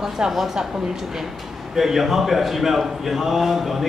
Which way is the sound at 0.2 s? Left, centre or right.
Right.